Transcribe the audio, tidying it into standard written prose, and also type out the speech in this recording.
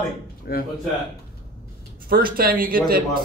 Yeah. What's that? First time you get that.